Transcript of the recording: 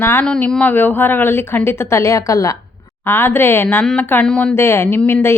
ನಾನು ನಿಮ್ಮ ವ್ಯವಹಾರಗಳಲ್ಲಿ ಖಂಡಿತ ತಲೆ ಹಾಕಲ್ಲ. ಆದರೆ ನನ್ನ ಕಣ್ಮುಂದೆ ನಿಮ್ಮಿಂದ.